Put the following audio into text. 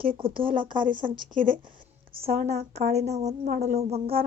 ಕುತೂಹಲಕಾರಿ ಸಂಚಿಕೆ ಇದೆ. ಸ. ಣ. ಕಾಳಿನ ಒಂದ್ ಮಾಡಲು ಬಂಗಾರ.